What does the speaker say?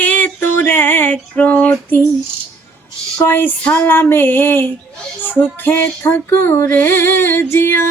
তোর এক প্রতি, কয় সালামে সুখে থাকো রে জিয়া।